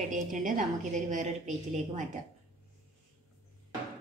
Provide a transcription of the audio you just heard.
Ready ആയിട്ടുണ്ട്. നമുക്കിതൊരു വേറൊരു പ്ലേറ്റിലേക്ക് മാറ്റാം.